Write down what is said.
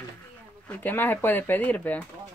¿Y qué más se puede pedir, vea?